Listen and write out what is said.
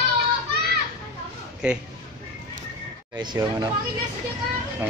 Okay. Guys, yung ano.